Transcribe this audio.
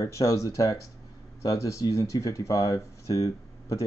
It shows the text. So I was just using 255 to put the